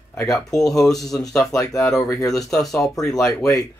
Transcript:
I got pool hoses and stuff like that over here. This stuff's all pretty lightweight.